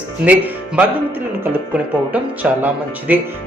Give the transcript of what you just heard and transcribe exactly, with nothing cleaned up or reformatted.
బంధుమిత్రులను కలుపుకొని పోవటం చాలా మంచిది.